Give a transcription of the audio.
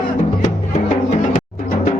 (no speech)